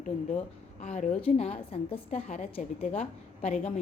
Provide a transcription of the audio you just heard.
ఉంటుందో ఆ రోజున సంకష్టహర చవితిగా.